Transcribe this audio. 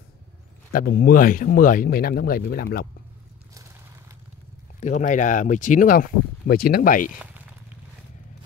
Tận mùng 10 tháng 10 đến 15 tháng 10 mình mới làm lộc. Từ hôm nay là 19 đúng không? 19 tháng 7.